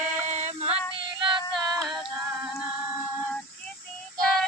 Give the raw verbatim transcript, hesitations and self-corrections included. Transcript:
मातीला जाणार किती.